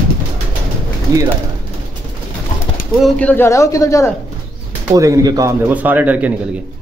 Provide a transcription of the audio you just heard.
ये रहा यार, वो किधर जा रहा है, वो किधर जा रहा है, वो देख इनके काम देखो, सारे डर के निकल गए।